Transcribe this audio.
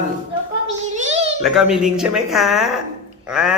แล้วก็มีลิง แล้วก็มีลิงใช่ไหมคะ